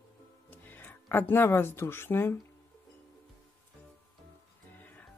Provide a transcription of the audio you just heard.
1 воздушная.